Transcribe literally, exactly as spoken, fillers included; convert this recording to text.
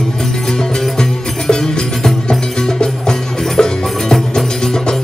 (no speech)